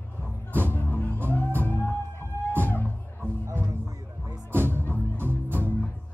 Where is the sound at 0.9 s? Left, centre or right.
Left.